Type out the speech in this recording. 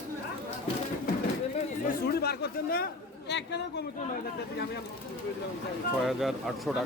ছুরি বার করছেন না, 1 টাকা কমে তো 9,000 টাকা আমি 6,800 টাকা।